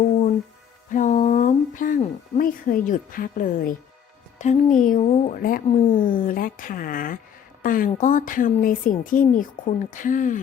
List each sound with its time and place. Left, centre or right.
0.9 s speech: left